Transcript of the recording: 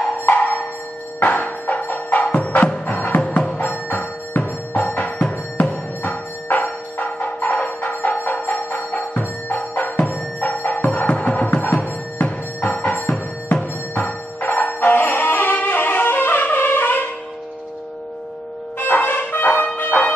(no speech)